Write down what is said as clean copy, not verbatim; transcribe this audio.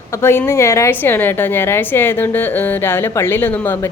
അപ്പോൾ ഇന്ന് ഞായറാഴ്ചയാണ് കേട്ടോ. ഞായറാഴ്ച ആയതുകൊണ്ട് രാവിലെ പള്ളിയിലൊന്നും പോകാൻ